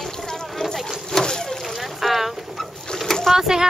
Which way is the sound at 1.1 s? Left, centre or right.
Left.